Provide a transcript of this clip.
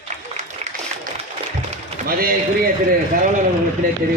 மரியாதைக்குரிய திரு சரவணன் அவர்களிடத்திலே.